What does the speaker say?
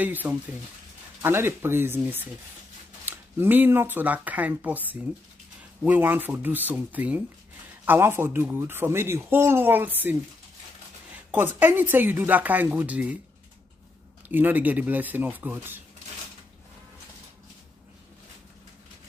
Yu sɔntin. A nɔ de prez misɛf. Mi nɔto da kayn pɔsin we want fɔ du sɔntin. A want fɔ du gud fɔ mek di ol wɔl si mi. Bikɔs ɛnitɛm yu du da kayn gud de, yu nɔ de gɛt di blɛsin ɔf Gɔd.